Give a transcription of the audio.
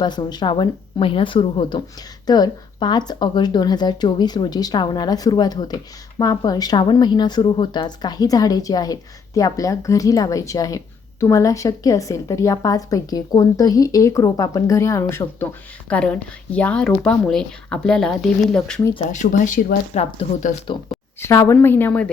पासून श्रावण महिना सुरू होतो. तर 5 ऑगस्ट 2024 रोजी श्रावणाला सुरुवात होते. मग आपण श्रावण महिना सुरू होताच काही झाडे जी आहेत ती आपल्या घरी लावायची आहे. तुम्हाला शक्य असेल तर या पाचपैकी कोणतंही एक रोप आपण घरी आणू शकतो, कारण या रोपामुळे आपल्याला देवी लक्ष्मीचा शुभाशीर्वाद प्राप्त होत असतो. श्रावण महिन्यामध्ये.